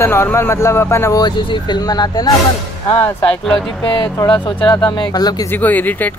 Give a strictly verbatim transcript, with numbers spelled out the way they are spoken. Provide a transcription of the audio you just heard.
Normal मतलब अपन वो जैसी फिल्म बनाते हैं ना अपन, हाँ साइकोलॉजी पे थोड़ा सोच रहा था मैं, मतलब किसी को इरिटेट।